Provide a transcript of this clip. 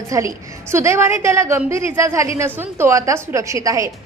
झाली. सुदैवाने त्याला गंभीर इजा झाली नसून तो आता सुरक्षित आहे.